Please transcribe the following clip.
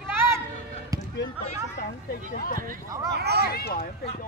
Chuyên tổ chúng ta không chơi quả em chơi.